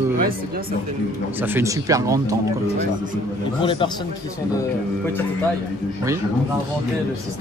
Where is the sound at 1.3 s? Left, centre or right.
Centre.